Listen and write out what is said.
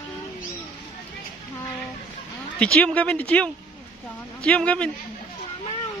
Dicium Gavin, dicium. Cium Gavin. Nggak mau.